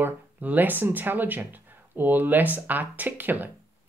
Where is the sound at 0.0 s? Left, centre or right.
Right.